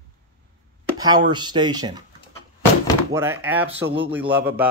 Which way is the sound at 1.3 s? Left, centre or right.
Centre.